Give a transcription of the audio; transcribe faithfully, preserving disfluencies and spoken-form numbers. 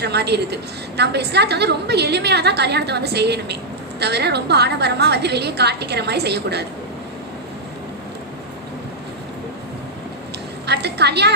மாதிரி இருக்குது. நம்ம இஸ்லாத்தை வந்து ரொம்ப எளிமையாக தான் கல்யாணத்தை வந்து செய்யணுமே தவிர ரொம்ப ஆடம்பரமாக வந்து வெளியே காட்டிக்கிற மாதிரி செய்யக்கூடாது. அடுத்து கல்யாணம்.